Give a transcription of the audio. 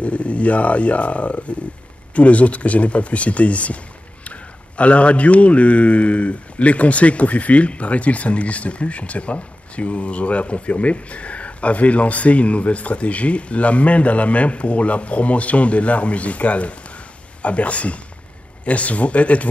Il y a tous les autres que je n'ai pas pu citer ici. À la radio, les conseils Kofifi, paraît-il, ça n'existe plus, je ne sais pas si vous aurez à confirmer, avait lancé une nouvelle stratégie, la main dans la main pour la promotion de l'art musical à Bercy. Êtes-vous